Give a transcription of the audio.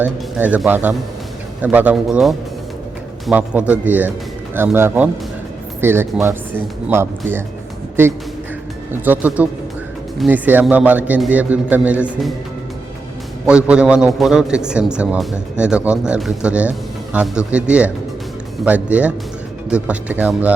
এই যে বাটাম, এই বাটামগুলো মাপ মতো দিয়ে আমরা এখন পেরেক মারছি মাপ দিয়ে। ঠিক যতটুক নিচে আমরা মার্কিন দিয়ে বিমটা মেরেছি ওই পরিমাণ উপরেও ঠিক সেম সেম হবে। এই দেখুন, এর ভিতরে হাত ঢুকিয়ে দিয়ে বাইর দিয়ে দুই পাশ থেকে আমরা।